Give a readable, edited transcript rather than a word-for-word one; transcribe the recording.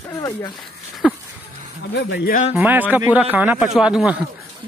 अरे भैया, अबे भैया मैं इसका पूरा खाना पचवा दूंगा।